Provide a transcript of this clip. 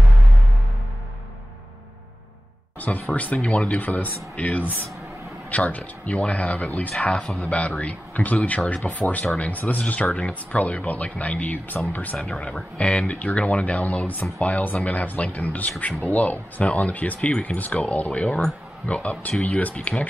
So the first thing you want to do for this is charge it. You want to have at least half of the battery completely charged before starting. So this is just charging, it's probably about like 90 some percent or whatever. And you're going to want to download some files I'm going to have linked in the description below. So now on the PSP, we can just go all the way over, go up to USB connection.